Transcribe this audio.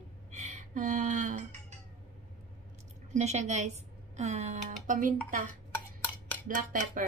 Ano siya, guys? Paminta. Black pepper.